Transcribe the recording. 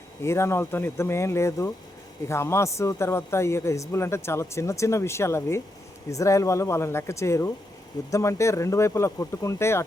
Iran వాళ్ళతో యుద్ధం ఏం లేదు. ఇక హమాస్ తర్వాత ఈ యొక్క హిజ్బుల్ అంటే చాలా చిన్న చిన్న విషయాలు అవి. ఇజ్రాయెల్ వాళ్ళు వాళ్ళని లెక్క చేయరు. యుద్ధం అంటే రెండు వైపులా కొట్టుకుంటే.